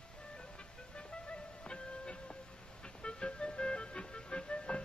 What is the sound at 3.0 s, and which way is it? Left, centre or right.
Music, left.